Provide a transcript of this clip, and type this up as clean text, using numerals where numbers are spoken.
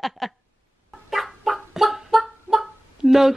No.